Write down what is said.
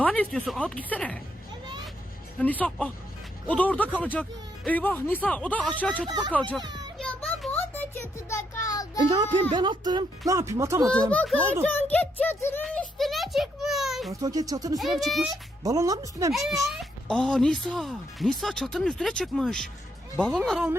Daha ne istiyorsun? Alıp gitsene. Evet. Ya Nisa ah, o da orada kalacak. Eyvah Nisa, o da aşağı çatıda kalacak. Ya baba, o da çatıda kaldı. E ne yapayım, ben attım. Ne yapayım, atamadım. Baba, Ne oldu? kartonket çatının üstüne çıkmış. Kartonket çatının üstüne mi çıkmış? Balonların üstüne mi çıkmış? Aa Nisa. Nisa çatının üstüne çıkmış. Balonlar almaya